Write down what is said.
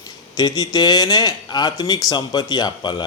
તેથી તેને આત્મિક સંપત્તિ આપવા લાગ્યો.